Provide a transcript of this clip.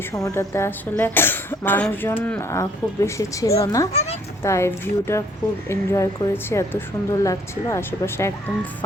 সময়টাতে আসলে মানুষজন খুব বেশি ছিল না, তাই ভিউটা খুব এনজয় করেছি। এত সুন্দর লাগছিল, আশেপাশে একদম।